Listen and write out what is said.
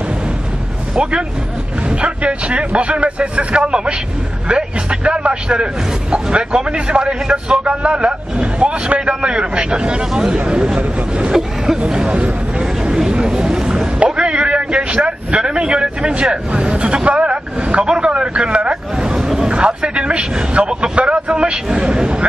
O gün Türk gençliği bu zulme sessiz kalmamış ve İstiklal Marşları ve komünizm aleyhinde sloganlarla Ulus Meydanı'na yürümüştür. O gün yürüyen gençler dönemin yönetimince tutuklanarak, kaburgaları kırılarak hapsedilmiş, tabutluklara atılmış.